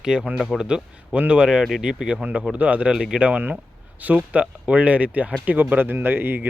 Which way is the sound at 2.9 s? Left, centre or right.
Centre.